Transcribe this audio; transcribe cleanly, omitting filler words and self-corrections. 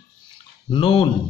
Noon.